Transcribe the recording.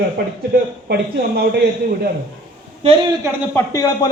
പഠിച്ചിട്ട് പഠിച്ച് നന്നാവട്ടെ വിചാരിച്ച് വിടുകയാണ്. തെരുവിൽ കിടന്ന് പട്ടികളെ പോലെ.